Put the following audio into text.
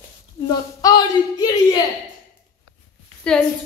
Not all, you idiot!